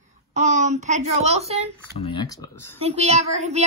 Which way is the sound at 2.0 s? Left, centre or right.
Centre.